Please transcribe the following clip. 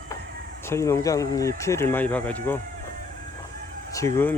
저희 농장이 피해를 많이 봐가지고 지금.